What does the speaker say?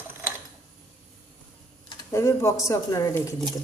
এবার বক্সে আপনারা রেখে দিতে।